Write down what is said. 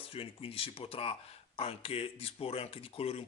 Quindi si potrà anche disporre anche di colori un